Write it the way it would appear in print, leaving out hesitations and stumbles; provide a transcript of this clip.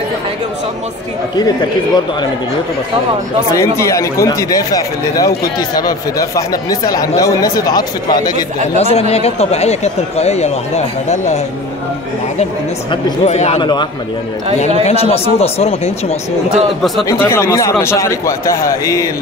دي حاجة والشعب المصري. أكيد التركيز برضو على ميداليته بس. طبعا. بس انت يعني كنت دافع في اللي ده وكنت سبب في ده، فإحنا بنسأل عن ده والناس اتعاطفت مع ده جدا. النظرة ان هي جت طبيعية، كانت تلقائية لوحدها، فده اللي عجبت الناس في الموضوع محدش نسي اللي يعني. عمله أحمد يعني. يعني ما كانتش مقصوده، الصورة ما كانتش مقصوده. انت اتبسطت طيب لما انت كلمينا عن مشاعرك الصورة انتشرت؟ وقتها إيه؟